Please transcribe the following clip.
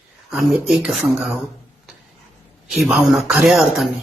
आम्ही एक संघ आहोत ही भावना खऱ्या अर्थाने.